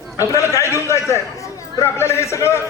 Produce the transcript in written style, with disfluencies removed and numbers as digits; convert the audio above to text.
आपल्याला काय घेऊन जायचं आहे? तर आपल्याला हे सगळं.